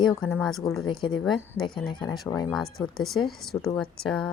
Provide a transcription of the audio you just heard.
ওখানে মাছগুলো রেখে দিবে। দেখেন এখানে সবাই মাছ ধরতেছে, ছোটো বাচ্চা।